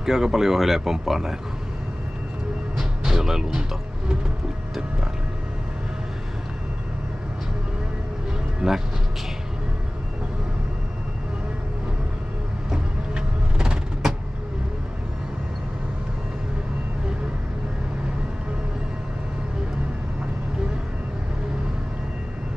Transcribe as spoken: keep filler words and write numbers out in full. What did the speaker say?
Aika paljon helpompaa näin, kun ei ole lunta puitten päällä. Näkki.